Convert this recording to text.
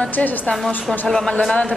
Noches, estamos con Salva Maldonado,